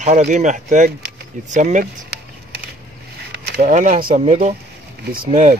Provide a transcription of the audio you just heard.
المرحلة دي محتاج يتسمد، فأنا هسمده بسماد.